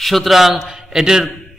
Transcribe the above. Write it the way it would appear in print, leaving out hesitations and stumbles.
সুতরাং এটার